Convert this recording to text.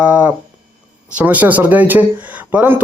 આ સમસ્યા સર્જાઈ છે, પરંતુ.